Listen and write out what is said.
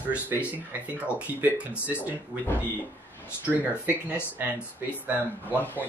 For spacing, I think I'll keep it consistent with the stringer thickness and space them 1.